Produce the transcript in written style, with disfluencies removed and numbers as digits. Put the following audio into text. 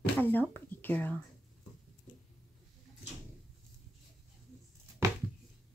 Hello, pretty girl.